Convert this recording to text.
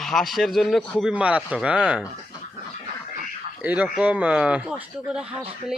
হাঁসের জন্য খুবই মারাত্মক। হ্যাঁ, এইরকম কষ্ট করে হাঁস ফেলে।